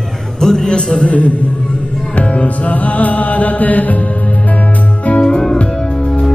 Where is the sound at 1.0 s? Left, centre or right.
Left.